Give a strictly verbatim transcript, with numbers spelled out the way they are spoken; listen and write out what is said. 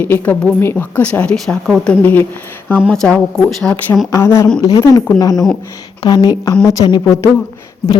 ఇక భూమి ఒక్కసారి షాక్ అవుతుంది. అమ్మ చావుకు సాక్ష్యం ఆధారం లేదనుకున్నాను, కానీ అమ్మ చనిపోతూ.